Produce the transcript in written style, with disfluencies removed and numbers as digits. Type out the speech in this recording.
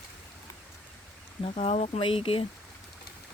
Nakahawak maigi yan.